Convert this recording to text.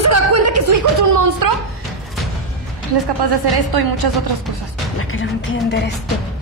¿Se da cuenta que su hijo es un monstruo? Él es capaz de hacer esto y muchas otras cosas. La que no entiende eres tú.